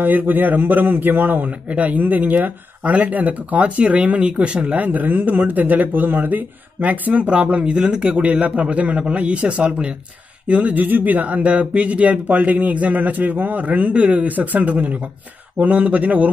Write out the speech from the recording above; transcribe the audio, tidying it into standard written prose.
இருக்கு பார்த்தீங்கன்னா ரொம்ப ரொம்ப முக்கியமான ஒன்று. ரைட்டா? இந்த நீங்கள் அந்த காச்சி ரேமன் ஈக்குவேஷனில் இந்த ரெண்டு மட்டும் தெரிஞ்சாலே போதுமானது. மேக்ஸிமம் ப்ராப்ளம் இதுலேருந்து கேட்கக்கூடிய எல்லா ப்ராப்ளத்தையும் என்ன பண்ணலாம், ஈஸியாக சால்வ் பண்ணிடலாம். இது வந்து ஜுஜுபி தான். அந்த பிஜிடிஆர்பி பாலிடெக்னிக் எக்ஸாமில் என்ன சொல்லியிருக்கோம், ரெண்டு செக்ஷன் இருக்குன்னு சொல்லியிருக்கோம். ஒன்று வந்து பார்த்தீங்கன்னா ஒரு